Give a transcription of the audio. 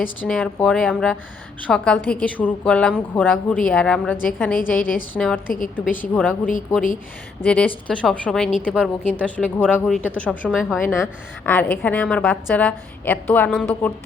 Rest নেওয়ার পরে আমরা সকাল থেকে শুরু করলাম ঘোরাঘুরি। আর আমরা যেখানেই যাই রেস্ট নেওয়ার থেকে একটু বেশি ঘোরাঘুরি করি, যে রেস্ট তো সবসময় নিতে পারবো, কিন্তু আসলে ঘোরাঘুরিটা তো সবসময় হয় না। আর এখানে আমার বাচ্চারা এত আনন্দ করতে।